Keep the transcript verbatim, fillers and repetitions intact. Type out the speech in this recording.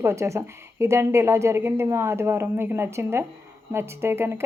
వచ్చేసాం. ఇదండి, ఇలా జరిగింది మా ఆదివారం. మీకు నచ్చిందా? నచ్చితే కనుక.